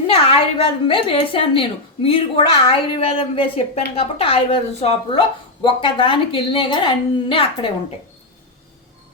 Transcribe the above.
అన్నీ ఆయుర్వేదమే వేశాను నేను. మీరు కూడా ఆయుర్వేదం వేసి చెప్పాను కాబట్టి ఆయుర్వేదం షాపుల్లో ఒక్కదానికి వెళ్ళినా కానీ అన్నీ అక్కడే ఉంటాయి.